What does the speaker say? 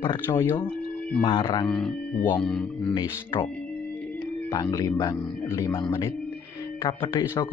Percaya marang wong nista. Panglimbang 5 menit kapethik saka.